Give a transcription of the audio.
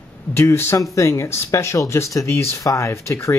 Do something special just to these five to create